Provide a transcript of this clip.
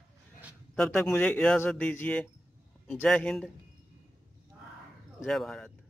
तब तक मुझे इजाज़त दीजिए। जय हिंद, जय भारत।